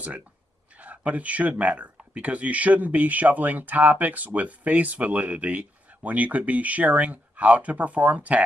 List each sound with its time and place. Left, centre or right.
0.7 s speech: right